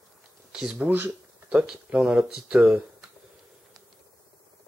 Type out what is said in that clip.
Qui se bouge. Tac. Là on a la petite.